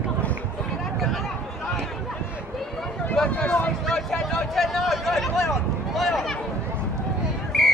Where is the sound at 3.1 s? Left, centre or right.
Left.